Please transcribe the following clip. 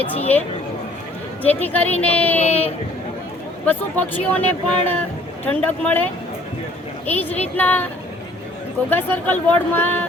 છીએ, જેથી કરીને પશુ પક્ષીઓને પણ ઠંડક મળે. એ જ રીતના ઘોઘા સર્કલ વોર્ડમાં.